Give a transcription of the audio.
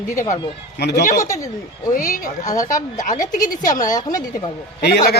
দিতে পারবো। মানে ওইটা ওই আধার কার্ড আগের থেকে দিচ্ছি আমরা, এখনো দিতে পারবো। এই এলাকায়।